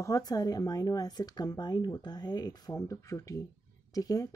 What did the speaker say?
बहुत सारे amino acid combine होता है, it form the protein, ठीक है।